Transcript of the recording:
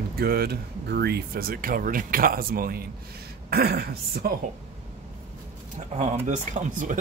Good grief, is it covered in Cosmoline. So, this comes